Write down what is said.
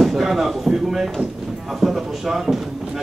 Να αποφύγουμε αυτά τα ποσά να